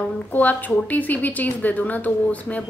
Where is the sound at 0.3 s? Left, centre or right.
Left.